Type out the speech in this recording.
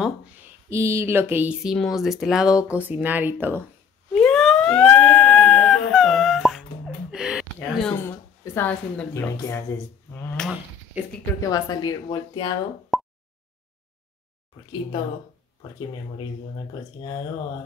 Y lo que hicimos de este lado, cocinar y todo. Mi amor, estaba haciendo el vlog. ¿Qué haces? Es que creo que va a salir volteado. Y todo. Porque mi amor es una cocinadora.